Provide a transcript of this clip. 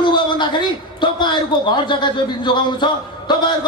भन्दाखेरि तपाईँहरूको घर जग्गा जमिन जोगाउनु छ, तपाईँहरूको।